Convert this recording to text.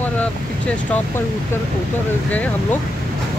पीछे स्टॉप पर उतर गए हम लोग।